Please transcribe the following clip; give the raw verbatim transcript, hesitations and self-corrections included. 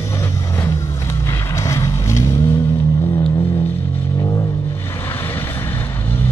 (no speech)